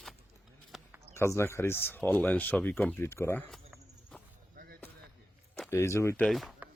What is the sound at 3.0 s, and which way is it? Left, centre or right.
Speech, left.